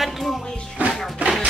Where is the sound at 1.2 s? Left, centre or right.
Right.